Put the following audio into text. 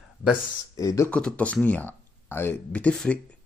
بس دقة التصنيع بتفرق.